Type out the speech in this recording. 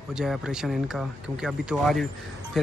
हो जाए ऑपरेशन इनका, क्योंकि अभी तो आज फिर।